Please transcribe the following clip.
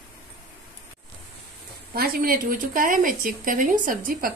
5 minute हो चुका है, मैं चेक कर रही हूँ सब्जी पक।